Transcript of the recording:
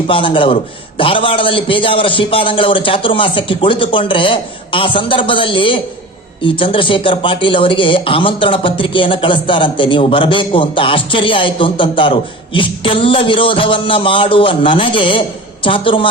ಶ್ರೀಪಾದಂಗಳವರು. ಧಾರವಾಡದಲ್ಲಿ ಪೇಜಾವರ ಶ್ರೀಪಾದಂಗಳವರು ಚಾತುರ್ಮಾಸ್ಯಕ್ಕೆ ಕುಳಿತುಕೊಂಡ್ರೆ ಆ ಸಂದರ್ಭದಲ್ಲಿ ಈ ಚಂದ್ರಶೇಖರ್ ಪಾಟೀಲ್ ಅವರಿಗೆ ಆಮಂತ್ರಣ ಪತ್ರಿಕೆಯನ್ನು ಕಳಿಸ್ತಾರಂತೆ, ನೀವು ಬರಬೇಕು ಅಂತ. ಆಶ್ಚರ್ಯ ಆಯಿತು ಅಂತಂತಾರು. ಇಷ್ಟೆಲ್ಲ ವಿರೋಧವನ್ನ ಮಾಡುವ ನನಗೆ ಚಾತುರ್ಮಾಸ.